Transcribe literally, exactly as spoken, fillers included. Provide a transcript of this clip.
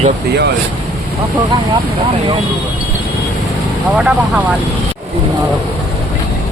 વડાપાવ ખાવા.